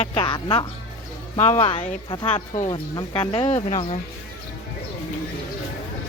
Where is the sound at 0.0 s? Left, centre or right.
Left.